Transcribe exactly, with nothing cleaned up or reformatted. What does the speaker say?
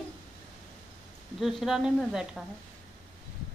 जो सिराने में बैठा है।